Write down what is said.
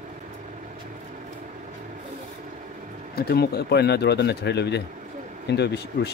Etu muk ekbar ena dura toh nachari lobi de. Kintu bishi rushi.